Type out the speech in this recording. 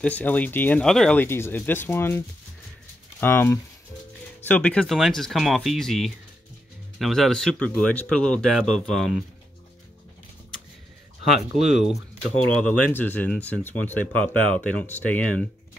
This LED and other LEDs, this one. So because the lenses come off easy, and I was out of super glue, I just put a little dab of hot glue to hold all the lenses in, since once they pop out, they don't stay in.